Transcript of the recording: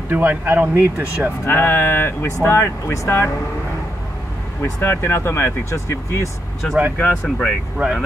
I don't need to shift. We start in automatic. Just give gas and brake. Right. And